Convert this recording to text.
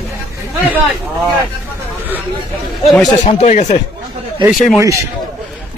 মহিষটা শান্ত হয়ে গেছে। এই সেই মহিষ।